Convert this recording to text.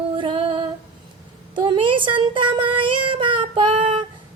तुम्ही संत माय बाप.